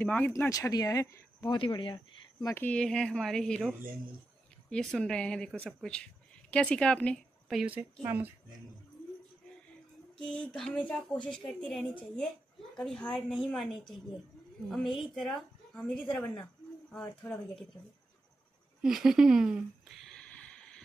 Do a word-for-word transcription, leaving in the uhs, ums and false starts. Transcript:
दिमाग इतना अच्छा दिया है, बहुत ही बढ़िया। बाकी ये है हमारे हीरो, ये सुन रहे हैं देखो सब कुछ। क्या सीखा आपने पयू से, मामू से? कि हमेशा कोशिश करती रहनी चाहिए, कभी हार नहीं माननी चाहिए। और मेरी तरह, हाँ मेरी तरह बनना और थोड़ा भैया की तरह भी।